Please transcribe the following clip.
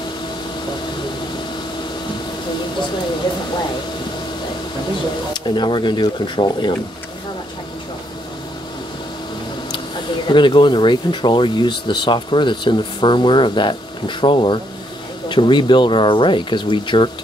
Okay, you just went in a different way. And now we're going to do a Control M. How about try control? Okay, we're going to go in the RAID controller, use the software that's in the firmware of that controller to rebuild our array, because we jerked.